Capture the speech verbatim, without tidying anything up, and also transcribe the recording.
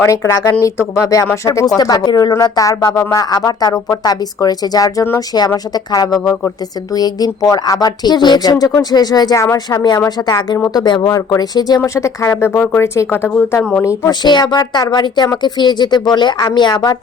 অনেক রাগান্বিত ভাবে আমার সাথে কথা বাকি রইলো না। তার বাবা মা আবার তার উপর তাবিজ করেছে, যার জন্য সে আমার সাথে খারাপ ব্যবহার করতেছে। দুই একদিন পর আবার ঠিক রিয়াকশন যখন শেষ হয়ে যায়, আমার স্বামী আমার সাথে আগের মতো ব্যবহার করে। সে যে আমার সাথে খারাপ ব্যবহার করেছে এই কথাগুলো তার মনেই থাকে। সে আবার তার বাড়িতে আমাকে ফিরে যেতে বলে। আমি আবার।